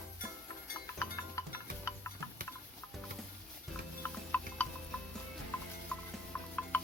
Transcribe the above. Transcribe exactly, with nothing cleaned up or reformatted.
(no speech)